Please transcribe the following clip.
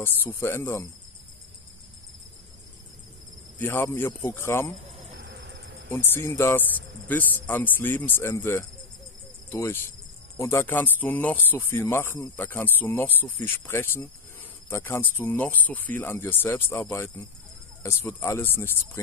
Was zu verändern. Die haben ihr Programm und ziehen das bis ans Lebensende durch. Und da kannst du noch so viel machen, da kannst du noch so viel sprechen, da kannst du noch so viel an dir selbst arbeiten. Es wird alles nichts bringen.